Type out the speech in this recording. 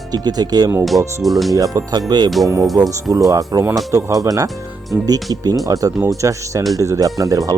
টিকি থেকে মৌবক্সগুলো নিরাপদ থাকবে এবং মৌবক্সগুলো আক্রমণাত্মক হবে না। বি কিপিং অর্থাৎ মৌচাষ চ্যানেলটি যদি আপনাদের ভালো